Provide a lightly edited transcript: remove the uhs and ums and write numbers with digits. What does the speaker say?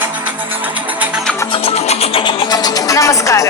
നമസ്കാരം.